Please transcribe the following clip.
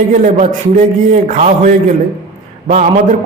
গেলে বা ছিঁড়ে গিয়ে ঘা হয়ে গেলে বা আমাদের।